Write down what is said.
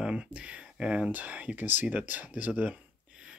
And you can see that these are the